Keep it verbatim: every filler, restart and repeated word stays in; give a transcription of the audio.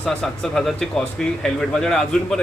सहा सात सात हजारचे कॉस्टली हेल्मेट माझ्याकडे अजून पण.